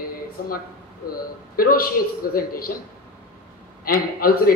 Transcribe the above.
Somewhat ferocious presentation and ulcerative.